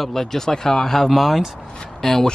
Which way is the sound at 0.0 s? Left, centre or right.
Centre.